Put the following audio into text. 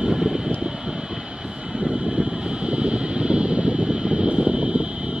(no speech)